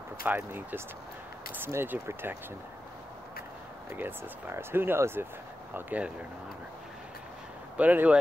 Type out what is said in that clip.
Provide me just a smidge of protection against this virus. Who knows if I'll get it or not. But anyway,